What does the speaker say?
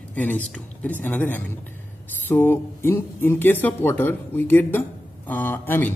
NH2, that is another amine. So in case of water we get the amine.